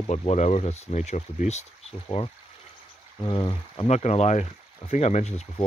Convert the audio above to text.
But whatever, that's the nature of the beast so far. I'm not gonna lie, I think I mentioned this before.